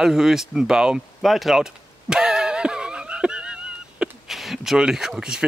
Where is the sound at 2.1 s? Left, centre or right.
Centre.